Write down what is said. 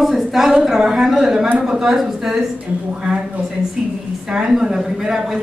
Estado trabajando de la mano con todas ustedes, empujando, sensibilizando en la primera vuelta.